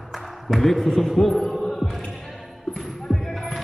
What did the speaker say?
Balik sa 10.